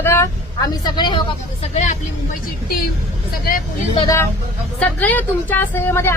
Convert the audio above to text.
दादा, आम्ही सगळे, हो का, सगळे आपली मुंबईची टीम, सगळे पोलीस दादा, सगळे तुमच्या सेवेमध्ये.